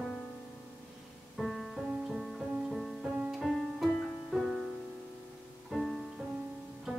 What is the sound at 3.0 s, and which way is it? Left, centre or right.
Music, right.